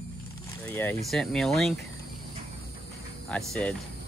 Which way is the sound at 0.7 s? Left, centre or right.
Centre.